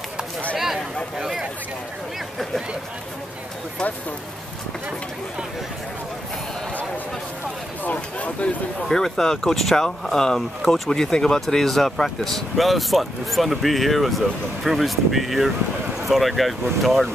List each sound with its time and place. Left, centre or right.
1.1 s a sound: centre
7.8 s speech: left
8.8 s speech: centre